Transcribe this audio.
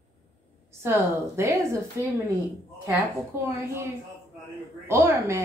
So there's a feminine Capricorn here or a